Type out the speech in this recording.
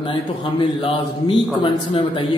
बनाएं तो हमें लाजमी कमेंट्स में बताइए।